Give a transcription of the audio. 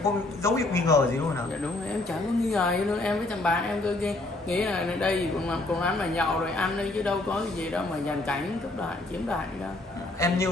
Có dấu hiệu nghi ngờ gì luôn hả? Dạ đúng rồi, em chẳng có nghi ngờ gì luôn, em với thằng bạn em cứ nghĩ là đây còn ăn mà nhậu rồi ăn đi chứ đâu có cái gì đâu mà dàn cảnh cướp đoạt chiếm đoạt gì đâu. Em như.